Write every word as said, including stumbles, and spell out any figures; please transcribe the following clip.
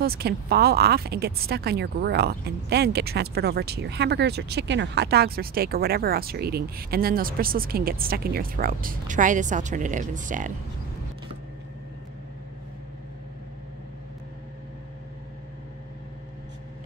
Can fall off and get stuck on your grill and then get transferred over to your hamburgers or chicken or hot dogs or steak or whatever else you're eating. And then those bristles can get stuck in your throat. Try this alternative instead.